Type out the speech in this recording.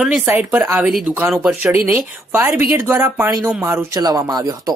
Side પર આવેલી દુકાનો પર ચડીને ફાયર બ્રિગેડ દ્વારા પાણીનો મારો ચલાવવામાં આવ્યો હતો.